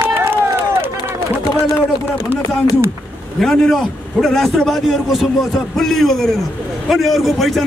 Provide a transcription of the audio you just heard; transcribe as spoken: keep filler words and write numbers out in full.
म तपाईँलाई एउटा कुरा भन्न चाहन्छु, यहाँनिर एउटा राष्ट्रवादीहरूको समूह छ बलियो गरेर, अनि अर्को पहिचान।